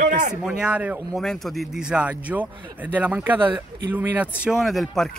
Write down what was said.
Testimoniare un momento di disagio e della mancata illuminazione del parcheggio.